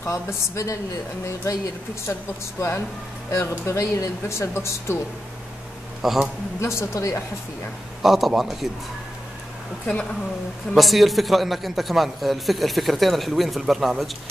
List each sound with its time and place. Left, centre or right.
0.0 s speech: left
2.6 s a woman's voice: left
6.0 s a man's voice: centre
6.6 s a woman's voice: left
8.0 s a man's voice: centre
10.7 s a man's voice: centre